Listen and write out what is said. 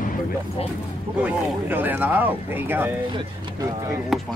Boy, fell down the hole. There you go. Good.